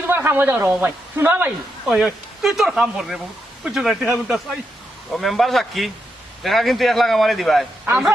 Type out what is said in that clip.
তুমার কামো যাও রে ভাই। শুনা ভাই। ওই, ওই, তুই তোর কাম কর রে বউ। বুঝছো না, টেকা গুনতা চাই। ও মেম্বার সাক্ষী, টেকা কিন্তু 1 লাখ আমারে দিবায়। আমরা